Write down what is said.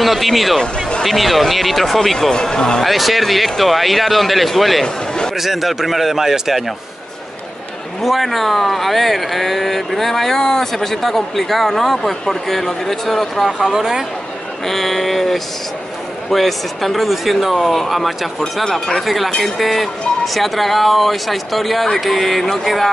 Uno tímido, tímido, ni eritrofóbico. Ha de ser directo, a ir a donde les duele. Presenta el 1 de mayo este año. Bueno, a ver, el 1 de mayo se presenta complicado, ¿no? Pues porque los derechos de los trabajadores pues se están reduciendo a marchas forzadas. Parece que la gente se ha tragado esa historia de que no queda.